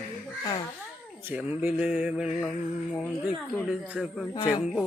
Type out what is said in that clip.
ചെമ്പിലെ വെള്ളം മോന്തി കുടിച്ചപ്പം ചെമ്പു.